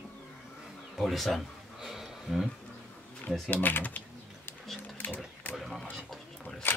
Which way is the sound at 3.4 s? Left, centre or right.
Left.